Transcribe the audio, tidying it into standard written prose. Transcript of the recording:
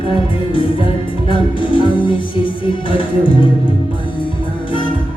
জান্না, আমি শিশি ভজ হরি মান্না।